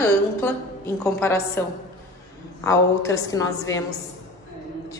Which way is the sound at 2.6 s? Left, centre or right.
Centre.